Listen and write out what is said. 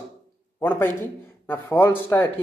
କ'ଣ ପାଇଁକି ନା ଫଲ୍ସଟା ଏଠି।